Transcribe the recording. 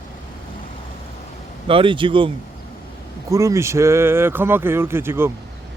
날이 지금 구름이 새카맣게 이렇게 지금.